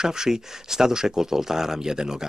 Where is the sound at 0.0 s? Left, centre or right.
Right.